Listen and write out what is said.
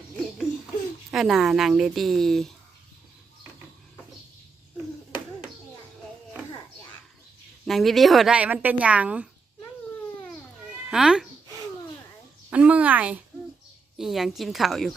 เออน่านั่งดีๆ นั่งดีๆ บ่ได้ มันเป็นหยัง ฮะ มันเมื่อย อีหยังกินข้าวอยู่